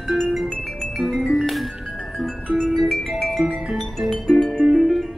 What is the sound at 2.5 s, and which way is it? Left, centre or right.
Music, centre.